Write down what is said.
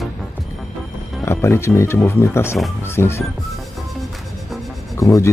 Aparentemente a movimentação, sim, sim. Como eu disse.